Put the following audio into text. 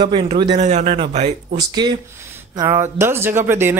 पे इंटरव्यू देना जाना है ना भाई, उसके 10 जगह पे देना।